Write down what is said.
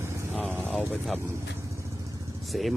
เอาไปทำ เส